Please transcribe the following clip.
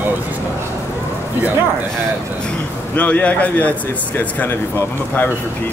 Oh, it's just not. You got the hat. No, yeah, I got. Yeah, it's kind of evolved. I'm a pirate for peace.